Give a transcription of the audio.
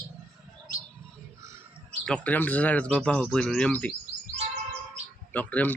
Doctor MD झाले भाऊ बहिणी, MD, doctor M.